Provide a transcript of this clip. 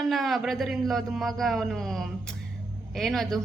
ನನ್ನ brother in ಲಾದು ಮಗ ಅವನು ಏನು ಅದು.